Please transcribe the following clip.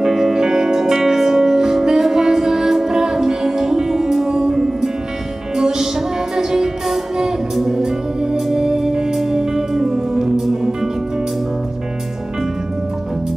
Deu asa pra menino, buchada de carneiro.